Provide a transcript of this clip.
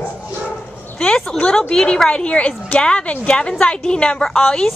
This little beauty right here is Gavin. Gavin's ID number, all you